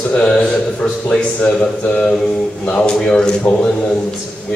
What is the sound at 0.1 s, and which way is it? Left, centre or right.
A man's voice, left.